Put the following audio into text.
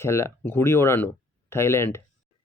খেলা ঘুড়ি ওড়ানো, থাইল্যান্ড।